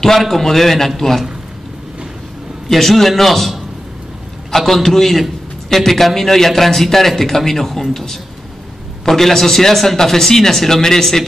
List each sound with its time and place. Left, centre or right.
0.0 s speech: centre
2.7 s a man's voice: centre